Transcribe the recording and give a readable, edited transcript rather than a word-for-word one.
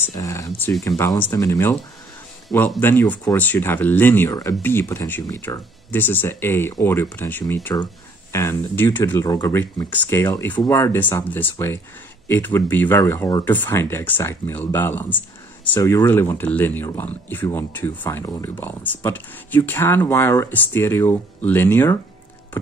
So you can balance them in the middle. Well, then you of course should have a linear, a B potentiometer. This is a A audio potentiometer, and due to the logarithmic scale, if we wire this up this way, it would be very hard to find the exact middle balance. So you really want a linear one if you want to find audio balance. But you can wire a stereo linear.